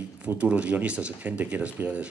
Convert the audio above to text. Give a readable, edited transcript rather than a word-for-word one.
Futuros guionistas, gente que quiere aspirar a eso.